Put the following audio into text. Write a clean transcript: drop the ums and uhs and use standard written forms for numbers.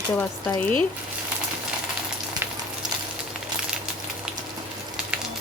వస్తాయి.